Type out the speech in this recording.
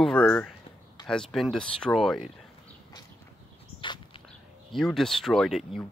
Hoover has been destroyed. You destroyed it, you